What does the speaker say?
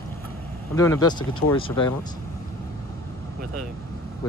I'm doing investigatory surveillance. With who?